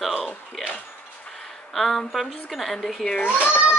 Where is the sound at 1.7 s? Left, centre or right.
Centre.